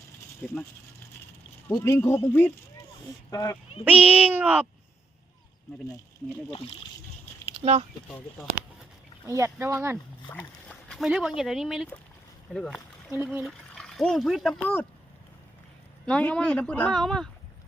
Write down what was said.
เก็บมา อุ้ยปลิงโคบบังฟิต ปิงครับ ไม่เป็นไรไม่กลัวปลิง เนาะ เก็บต่อเก็บต่อ เหยียดระวังกัน ไม่ลึกบางเหยียดแต่นี่ไม่ลึก ไม่ลึกเหรอ ไม่ลึกไม่ลึก โอ้ฟิตน้ำปืด น้อยเอามา นี่น้ำปืดเหรอ เอามาเอามา